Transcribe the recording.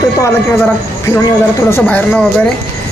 तो आला किंवा जरा फिरून येऊ जरा थोडंसं बाहेरनं वगैरे.